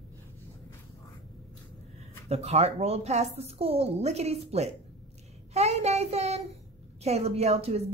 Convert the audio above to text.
The cart rolled past the school lickety-split. "Hey, Nathan," Caleb yelled to his